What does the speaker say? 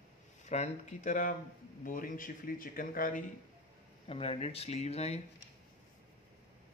Front की तरह boring Schiffli chikankari, embroidered sleeves हैं।